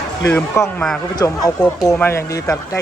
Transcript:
ลืมกล้องมาคุณผู้ชมเอา GoPro มาอย่างดีแต่ได้